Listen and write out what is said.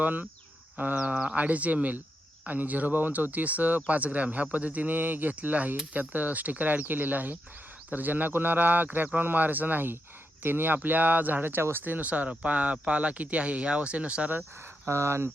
2.5 ml आणि 05234 5 gram ह्या पद्धतीने घेतलेलं आहे. त्यात स्टिकर ॲड केलेलं आहे. तर ज्यांना कोणाला क्रॅक्रॉन मारायचं नाही, त्यांनी आपल्या झाडाच्या अवस्थेनुसार पाला किती आहे ह्या अवस्थेनुसार.